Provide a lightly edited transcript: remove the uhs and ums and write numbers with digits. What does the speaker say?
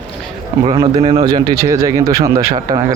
বোরহানউদ্দিনের নৌযানটি ছেড়ে যায় কিন্তু সন্ধ্যা 7টা নাগাদ।